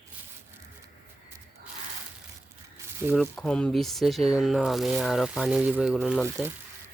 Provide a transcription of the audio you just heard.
এগুলো কম ভিজছে, সেজন্য আমি আরও পানি দিব এগুলোর মধ্যে।